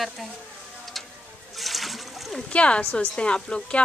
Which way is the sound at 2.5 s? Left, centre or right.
Left.